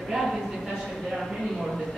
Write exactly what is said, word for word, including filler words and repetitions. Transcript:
Regard this detached, there are many more.